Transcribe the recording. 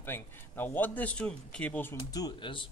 Thing. Now what these two cables will do is,